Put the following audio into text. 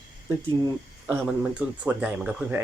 จริงๆเออมันส่วนใหญ่มันก็เพิ่มแค่